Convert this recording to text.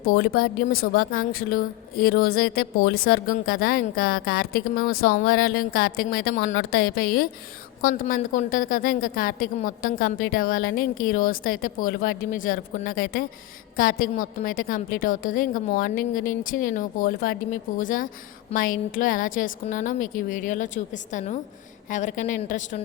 పోలిపాడ్యమి శుభాకాంక్షలు. ఈ రోజైతే పోలి స్వర్గం కదా. ఇంకా కార్తీక సోమవారాలు ఇంకా కార్తీకం అయితే మొన్నటితో అయిపోయి కొంతమందికి ఉంటుంది కదా, ఇంకా కార్తీకం మొత్తం కంప్లీట్ అవ్వాలని ఇంక ఈ రోజుతో అయితే పోలిపాడ్యమి జరుపుకున్నాకైతే కార్తీక మొత్తం అయితే కంప్లీట్ అవుతుంది. ఇంకా మార్నింగ్ నుంచి నేను పోలిపాడ్యమి పూజ మా ఇంట్లో ఎలా చేసుకున్నానో మీకు ఈ వీడియోలో చూపిస్తాను. ఎవరికైనా ఇంట్రెస్ట్ ఉంటే.